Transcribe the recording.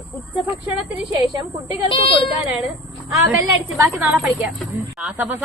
ഉച്ചഭക്ഷണത്തിന് ശേഷം കുട്ടികൾക്ക് കൊടുക്കാനാണ്. ആ ബെല്ലടിച്ച്, ബാക്കി നാളെ പഠിക്കാം.